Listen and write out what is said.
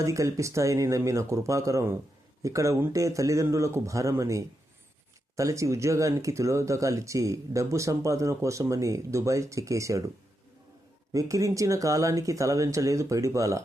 కల్పిస్తాయని నమ్మిన కృపాకరం ఇక్కడ ఉంటే తల్లిదండ్రులకు భారమని తలచి ఉద్యోగానికి తిలోదకాలిచ్చి డబ్బు సంపాదన కోసమని దుబాయ్ చెక్కేశాడు. వెక్కిరించిన కాలానికి తలవెంచలేదు పైడిపాల.